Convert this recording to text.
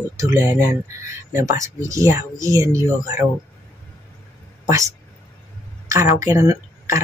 Dolanan. Nah, pas kuwi iki aku iki yen yo karo pas karaokean.